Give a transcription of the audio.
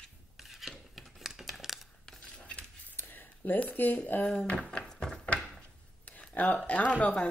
Let's get, I don't know if I